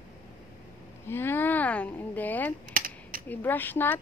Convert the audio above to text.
Yan. And then, i-brush natin.